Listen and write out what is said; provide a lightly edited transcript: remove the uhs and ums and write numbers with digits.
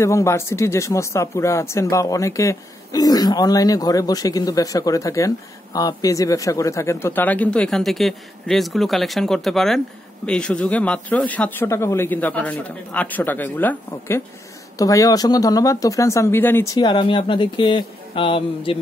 এবং ভার্সিটির যে সমস্ত আপুরা আছেন বা অনেকে অনলাইনে ঘরে বসে কিন্তু ব্যবসা করে থাকেন, পেজে ব্যবসা করে থাকেন, তো তারা কিন্তু এখান থেকে ড্রেসগুলো কালেকশন করতে পারেন। এই সুযোগে মাত্র 700 টাকা হলেই কিন্তু আপনারা নিতে 800 টাকা এগুলা। ওকে, তো ভাইয়া অসংখ্য ধন্যবাদ। তো ফ্রেন্ডস, আমি বিদায় নিচ্ছি। আর আমি আপনাদেরকে যে